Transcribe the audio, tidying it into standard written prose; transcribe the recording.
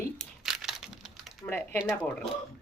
നമ്മുടെ henna powder.